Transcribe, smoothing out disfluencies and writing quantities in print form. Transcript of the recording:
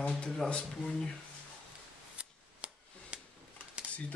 Já teda aspoň si.